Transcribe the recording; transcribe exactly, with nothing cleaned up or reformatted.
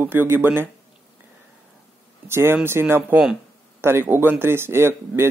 ઉપયોગી બને. જેએમસીના ફોર્મ તારીખ ઓગણત્રીસ એક બે.